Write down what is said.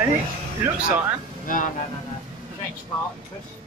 And it looks like that. No. This ain't Spartacus.